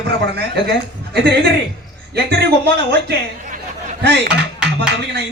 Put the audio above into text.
எப்படி படனே? ஓகே, எதிரி எதிரி எதிரி உம்மால ஓகே. டேய், அப்ப அந்த பிள்ளைக்கு நான்.